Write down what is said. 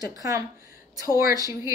To come towards you here.